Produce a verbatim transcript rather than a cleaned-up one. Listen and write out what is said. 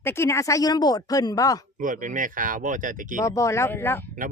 แต่กี้น่ะอาศัยอยู่นำโบสถ์เพิ่นบ่ บวชเป็นแม่ขาวบ่เจ้าตะกี้ บ่บ่แล้วแล้ว แล้ว